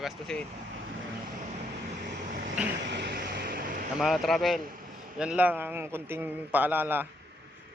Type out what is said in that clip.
Gastusin. Mga travel, yan lang ang kunting paalala.